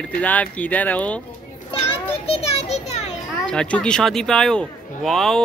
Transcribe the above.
इर्तिज़ा, आप किधर हो? चाचू की शादी पे आए हो? वाओ।